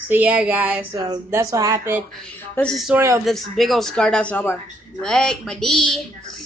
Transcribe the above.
So yeah, guys, so that's what happened. That's the story of this big old scar that's on my leg, my knee.